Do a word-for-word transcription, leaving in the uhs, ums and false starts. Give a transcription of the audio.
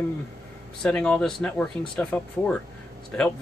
I'm setting all this networking stuff up for. It's to help.